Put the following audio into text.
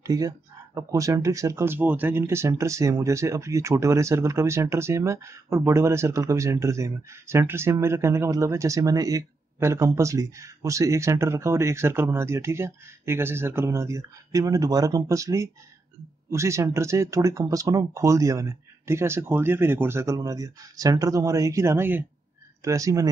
ठीक है। अब कोसेंट्रिक सर्कल्स वो होते हैं जिनके सेंटर सेम हो। जैसे अब ये छोटे वाले सर्कल का भी सेंटर सेम है और बड़े वाले सर्कल का भी सेंटर सेम है। सेंटर सेम मेरा कहने का मतलब है, जैसे मैंने एक पहले कंपास ली, उससे एक सेंटर रखा और एक सर्कल बना दिया, ठीक है, एक ऐसे सर्कल बना दिया। फिर मैंने दोबारा कंपास ली, उसी सेंटर से थोड़ी कंपास को ना खोल दिया मैंने, ठीक है, ऐसे खोल दिया, फिर एक और सर्कल बना दिया। सेंटर तो हमारा एक ही रहा ना ये, तो ऐसे ही मैंने।